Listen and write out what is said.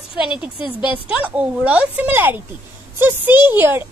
Phenetics is based on overall similarity. So see here,